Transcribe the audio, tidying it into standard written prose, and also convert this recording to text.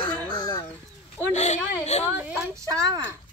Ua nrog nyob txhob xeeb sab mas.